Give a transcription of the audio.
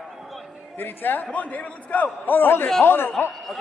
Did he tap? Come on, David, let's go. Hold on, hold it, hold it. Hold.